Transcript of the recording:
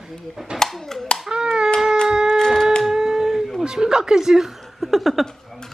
아, 심각해 지금.